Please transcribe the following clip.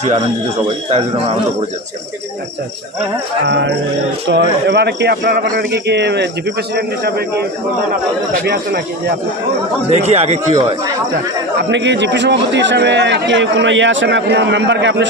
আনন্দিত সবাই, তাই জন্য আমরা আনন্দ করে যাচ্ছি। আচ্ছা, আর তো এবার কি আপনারা মানে কি জিপি প্রেসিডেন্ট হিসাবে কি কোনো ধরনের আপনাদের দাবি আছে নাকি যে আপনি? দেখি আগে কি হয়। আচ্ছা, আপনি কি জিপি সভাপতি হিসাবে কি কোনো ইয়ে আছে না, কোনো মেম্বারকে আপনি?